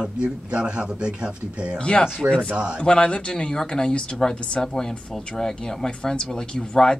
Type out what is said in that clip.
You gotta have a big hefty pair. Yeah, I swear to God. When I lived in New York and I used to ride the subway in full drag, you know, my friends were like, "You ride